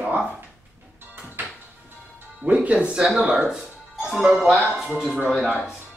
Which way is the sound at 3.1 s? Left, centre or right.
Centre.